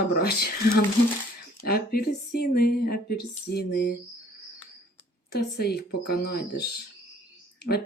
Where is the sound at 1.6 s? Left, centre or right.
Left.